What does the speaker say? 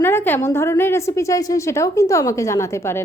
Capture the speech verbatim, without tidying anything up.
আপনারা কেমন ধরনের রেসিপি চাইছেন সেটাও কিন্তু আমাকে জানাতে পারেন।